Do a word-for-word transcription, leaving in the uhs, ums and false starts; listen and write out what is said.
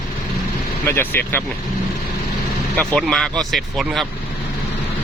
น่าจะเสร็จครับเนี่ย ถ้าฝนมาก็เสร็จฝนครับ